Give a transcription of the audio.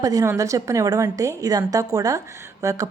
1500 చొప్పున ఇవ్వడం అంటే ఇదంతా కూడా ఒక.